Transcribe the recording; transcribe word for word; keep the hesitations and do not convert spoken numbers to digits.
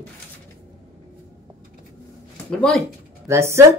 Good morning. Bus.